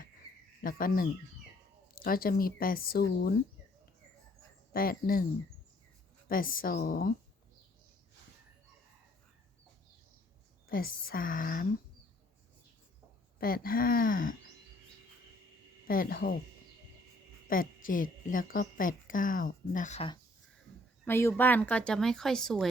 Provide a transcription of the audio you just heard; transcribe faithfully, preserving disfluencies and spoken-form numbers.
แล้วก็หนึ่ง ก็จะมีแปดศูนย์ แปดหนึ่ง แปดสอง แปดสาม แปดห้า แปดหก แปดเจ็ดแล้วก็แปดเก้านะคะ มาอยู่บ้านก็จะไม่ค่อยสวย